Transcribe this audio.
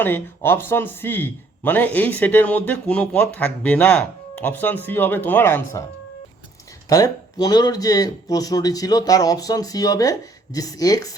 মানে option C, মানে এই সেটের মধ্যে কোনো পদ থাকবে না। অপশান সি হবে তোমার আনসার। তাহলে 15-র যে প্রশ্নটি ছিল, তার অপশান সি হবে যে এক্স।